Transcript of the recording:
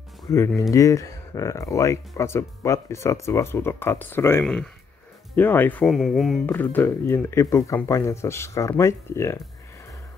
Көрермендер, лайк басып, подписаться басуды қатты сұраймын. Иә, iPhone 11-ді енді Apple компаниясы шығармайды, иә.